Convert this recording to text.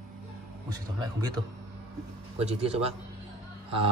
Ôi, tóm lại không biết thôi. Quay chi tiết cho bác.